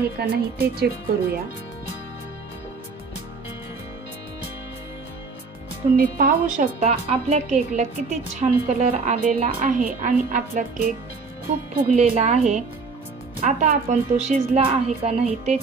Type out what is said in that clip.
आहे का नाही ते चेक करूया. तुम्ही पाहू शकता आपल्या केकला किती छान कलर आलेला आहे आणि आपला केक खूप फुगलेला आहे. आता आपण तो शिजला आहे का नाही ते.